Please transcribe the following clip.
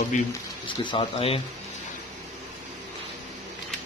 भी इसके साथ आए हैं।